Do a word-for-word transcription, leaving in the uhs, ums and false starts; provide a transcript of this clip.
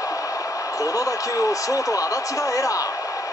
この打球をショート足立がエラー。